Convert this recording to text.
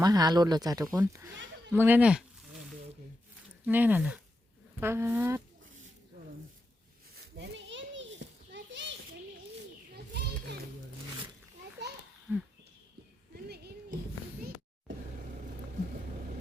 มาหารถแล้วจ้ะทุกคน มึงแน่แน่ แน่น่ะนะ ป๊าด Hvad med ind i? Må jeg se? Hvad med ind i? Må jeg se? Hvad med ind i? Må jeg se?